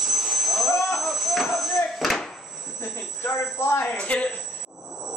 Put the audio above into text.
Oh, Nick! It started flying! Hit it.